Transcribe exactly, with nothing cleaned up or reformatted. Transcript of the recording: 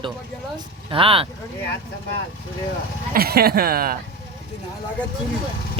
हा. ते नाही लागत चुरी.